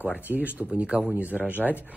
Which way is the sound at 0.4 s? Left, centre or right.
Right.